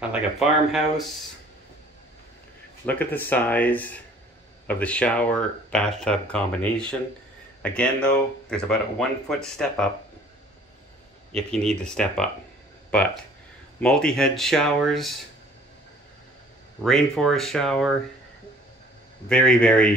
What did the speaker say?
Like a farmhouse. Look at the size of the shower bathtub combination. Again though, there's about a 1 foot step up if you need to step up. But multi-head showers, rainforest shower, very, very